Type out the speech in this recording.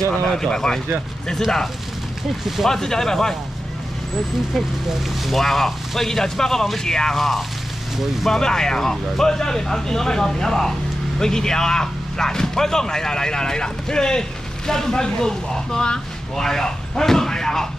100块，谁吃的？花这条100块。无啊吼，火鸡条100块嘛欲食啊吼，无欲爱啊吼。好，这卖房顶拢卖头平无？火鸡条啊，来，快讲来啦来啦来啦，彼个这顿排骨有无？无啊。无爱哦，快讲来啦吼。